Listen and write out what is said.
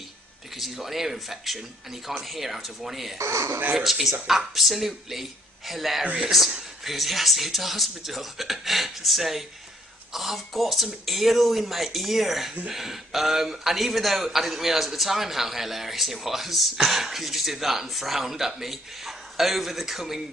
Because he's got an ear infection and he can't hear out of one ear, which is absolutely hilarious because he has to go to hospital and say, "I've got some aero in my ear." And even though I didn't realise at the time how hilarious it was, because he just did that and frowned at me, over the coming